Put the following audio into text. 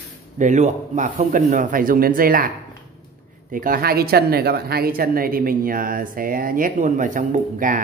Để luộc mà không cần phải dùng đến dây lạt. Thì có hai cái chân này các bạn, hai cái chân này thì mình sẽ nhét luôn vào trong bụng gà.